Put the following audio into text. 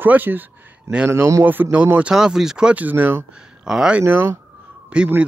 Crutches. Now no more time for these crutches now. All right, now. People need